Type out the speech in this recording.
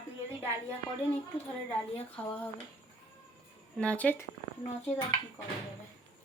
আপনি যদি ডালিয়া করেন একটু, তাহলে ডালিয়া খাওয়া হবে। নচেত? নচেত আর কি করা যাবে।